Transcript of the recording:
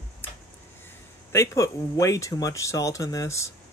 They put way too much salt in this.